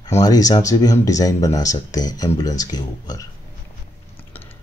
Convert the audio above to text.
हमारे हिसाब से भी हम डिज़ाइन बना सकते हैं एम्बुलेंस के ऊपर।